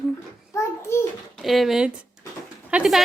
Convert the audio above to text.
Badi. Evet. Hadi ben.